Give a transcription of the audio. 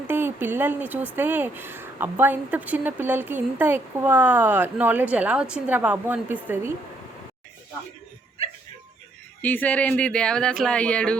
అంటే ఈ పిల్లల్ని చూస్తే అబ్బా, ఇంత చిన్న పిల్లలకి ఇంత ఎక్కువ నాలెడ్జ్ ఎలా వచ్చిందిరా బాబు అనిపిస్తుంది. ఈసారి ఏంది దేవదాస్లా అయ్యాడు.